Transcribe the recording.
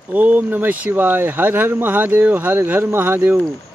ओम नमः शिवाय, हर हर महादेव, हर घर महादेव।